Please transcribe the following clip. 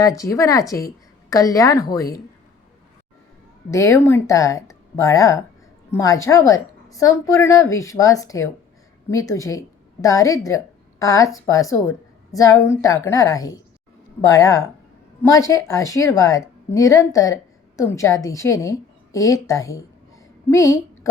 जीवनाचे कल्याण होईल. देव म्हणतात, बाळा, माझ्यावर संपूर्ण विश्वास ठेव. मी तुझे दारिद्र्य आजपासून जाळून टाकणार आहे. बाळा, माझे आशीर्वाद निरंतर तुमच्या दिशेने येत आहे. मी.